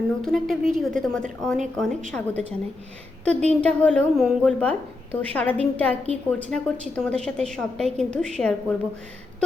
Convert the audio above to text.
নতুন একটা ভিডিওতে তোমাদের অনেক অনেক স্বাগত জানাই। তো দিনটা হলো মঙ্গলবার। তো সারাদিনটা কি করছি না করছি তোমাদের সাথে সবটাই কিন্তু শেয়ার করব। তো।